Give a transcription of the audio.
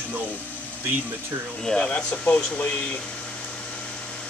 Bead material. Yeah, that's supposedly.